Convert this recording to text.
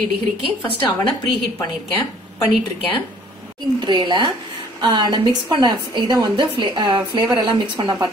டிகிரிக்கு ஃபர்ஸ்ட் அவனை pre heat பண்ணிட்டு இருக்கேன். ட்ரேல நான் மிக்ஸ் பண்ண இதை வந்து ஃப்ளேவர் எல்லாம் மிக்ஸ் பண்ண.